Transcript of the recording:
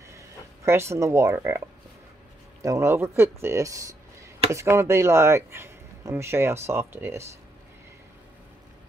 Pressing the water out. Don't overcook this. It's going to be like, let me show you how soft it is.